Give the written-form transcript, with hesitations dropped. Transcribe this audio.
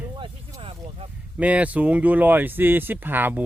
145บวกครับ แม่สูงอยู่145บ